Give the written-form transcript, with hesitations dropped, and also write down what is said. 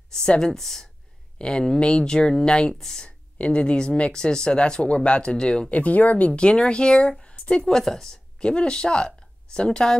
sevenths and major ninths into these mixes, so that's what we're about to do. If you're a beginner here, stick with us. Give it a shot. Sometimes